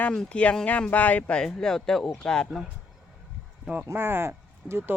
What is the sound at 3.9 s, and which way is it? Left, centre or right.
Speech, right.